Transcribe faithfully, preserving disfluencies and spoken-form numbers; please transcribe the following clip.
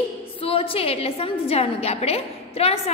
સો છે એટલે સમજી જવાનું કે આપણે ત્રણ.